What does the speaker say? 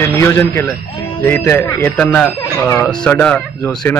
नियोजन केलं, जे इथे येताना सडा जो सेना.